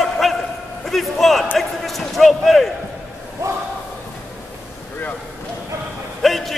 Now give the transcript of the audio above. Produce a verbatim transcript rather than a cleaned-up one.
Present for the squad exhibition drill parade. Hurry up. Thank you.